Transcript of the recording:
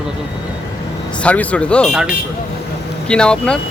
নতুন সার্ভিস রোডে তো? Service road. কী নাম আপনার?